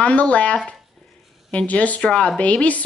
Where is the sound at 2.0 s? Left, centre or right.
Centre.